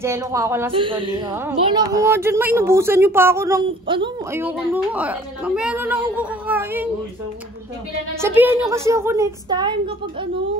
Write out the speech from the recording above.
Jello ko ako lang si Cody, ha? Wala ko nga dyan, may inubusan niyo pa ako ng ano, ayoko na. Mamaya na lang ako kakain. Sabihan niyo kasi ako next time kapag ano.